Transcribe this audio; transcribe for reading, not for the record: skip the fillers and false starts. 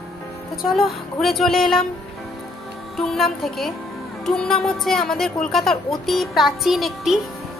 তো চলো ঘুরে চলে এলাম টুংনাম থেকে। টুংনাম হচ্ছে আমাদের কলকাতার অতি প্রাচীন একটি